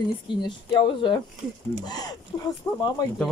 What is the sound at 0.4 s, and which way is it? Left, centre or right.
Speech, centre.